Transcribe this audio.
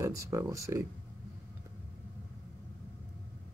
But we'll see.